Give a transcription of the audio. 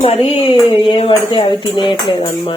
మరి ఏ పడితే అవి తినేయట్లేదు అనమాట.